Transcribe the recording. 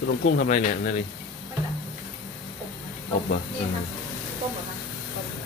ตกลงกุ้งทำอะไรเนี่ยนาลี อบเหรอ นี่ค่ะต้มเหรอคะ